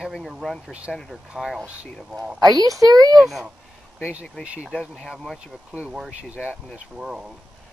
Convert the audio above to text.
Having a run for Senator Kyl's seat of all. Are you serious? I know. Basically, she doesn't have much of a clue where she's at in this world.